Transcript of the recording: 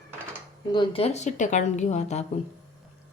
2-4 शिट्ट्या काढून घेऊ आता आपण.